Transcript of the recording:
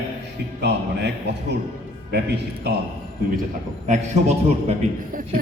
শীতকাল, মানে এক বছর ব্যাপী শীতকাল তুমি বেঁচে থাকো, 100 বছর ব্যাপী।